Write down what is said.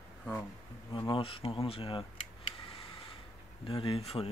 Ja, men Lars, nå kan du se her. Det er de forrige.